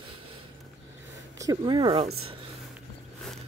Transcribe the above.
Cute murals.